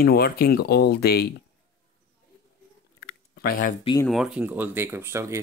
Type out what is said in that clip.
Working all day. I have been working all day. كنت بشتغل إيه؟